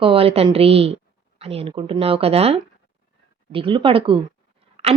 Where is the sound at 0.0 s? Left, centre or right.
Right.